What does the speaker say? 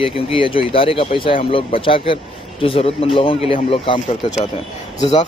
है, क्योंकि ये जो इदारे का पैसा है हम लोग बचा कर जो ज़रूरतमंद लोगों के लिए हम लोग काम करते चाहते हैं। जज़ाक।